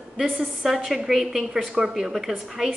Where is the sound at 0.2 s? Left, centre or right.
Centre.